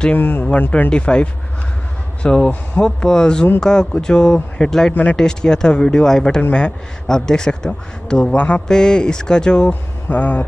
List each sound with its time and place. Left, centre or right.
0.1 s speech: left
0.8 s a man's voice: left
8.4 s speech: left
8.6 s a man's voice: centre
9.7 s speech: left